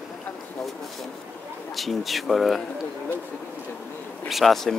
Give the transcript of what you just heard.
5 fără 6.